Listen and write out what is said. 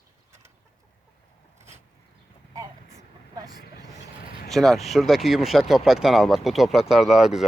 Evet. Başlıyoruz. Çınar, şuradaki yumuşak topraktan al bak. Bu topraklar daha güzel.